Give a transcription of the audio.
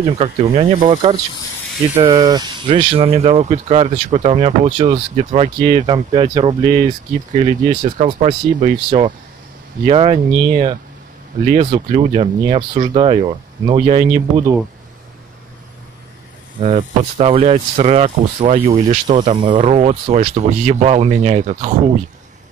Людям, как ты. У меня не было карточек. Какие-то женщина мне дала какую-то карточку, там у меня получилось где-то в Окее там 5 рублей скидка или 10. Я сказал спасибо и все. Я не лезу к людям, не обсуждаю. Но я и не буду подставлять сраку свою или что там, рот свой, чтобы ебал меня этот хуй.